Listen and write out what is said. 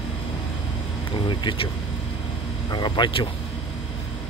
I'm gonna get you. I'm gonna bite you.